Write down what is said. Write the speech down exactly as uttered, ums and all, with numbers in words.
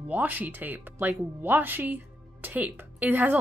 Washi tape. Like washi tape. It has a